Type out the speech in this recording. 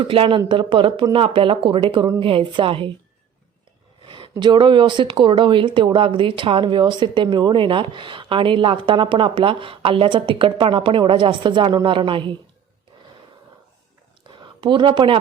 सुटल्यानंतर परत पुन्हा आपल्याला कोरडे करून घ्यायचं आहे. जेवढं व्यवस्थित कोरडं होईल तेवढं अगदी छान व्यवस्थित ते मिळून येणार आणि लागताना पण आपला आल्याचा तिखटपणा पण एवढा जास्त जाणवणार नाही. पूर्णपणे.